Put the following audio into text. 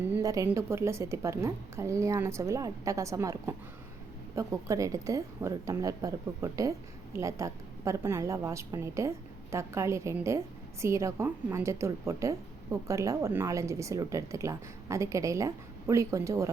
இந்த ரெண்டு பொருளை சேர்த்து பாருங்கள், கல்யாண சுவையில் அட்டகாசமாக இருக்கும். இப்போ குக்கர் எடுத்து ஒரு டம்ளர் பருப்பு போட்டு அதில் பருப்பு நல்லா வாஷ் பண்ணிவிட்டு தக்காளி 2, சீரகம், மஞ்சத்தூள் போட்டு குக்கரில் ஒரு 4-5 விசில் விட்டு எடுத்துக்கலாம். அதுக்கிடையில் புளி கொஞ்சம் ஊற.